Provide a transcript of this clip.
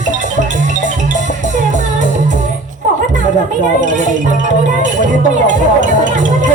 เจมัน บอกว่าตามมาไม่ได้ไงตามมาไม่ได้ วันนี้ต้องบอกก่อนนะ